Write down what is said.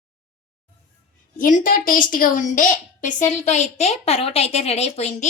ఎంతో టేస్ట్గా ఉండే పెసర్లతో అయితే పరోటా అయితే రెడీ అయిపోయింది.